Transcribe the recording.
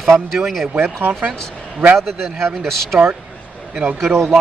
If I'm doing a web conference, rather than having to start, good old